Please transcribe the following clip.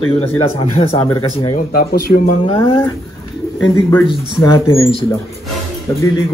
Tuyo na sila, summer, summer kasi ngayon. Tapos yung mga ending birds natin, ayun sila. Nagliligo.